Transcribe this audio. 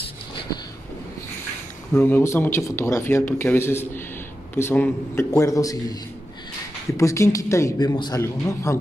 Pero me gusta mucho fotografiar porque a veces pues son recuerdos y pues quién quita y vemos algo, ¿no?